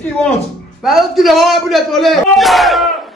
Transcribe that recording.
You want? But I don't give them one bullet for leg.